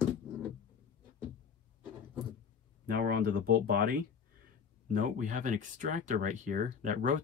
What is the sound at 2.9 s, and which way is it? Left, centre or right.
Speech, right.